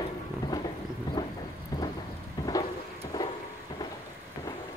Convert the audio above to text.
(no speech)